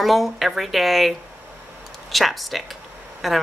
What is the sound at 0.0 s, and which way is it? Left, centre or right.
Speech, centre.